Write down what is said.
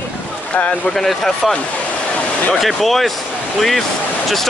And we're gonna have fun. Okay, boys, please just.